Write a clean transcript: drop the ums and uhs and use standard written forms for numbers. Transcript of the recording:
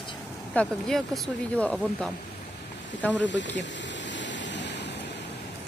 Так, а где я косу видела? А вон там. И там рыбаки.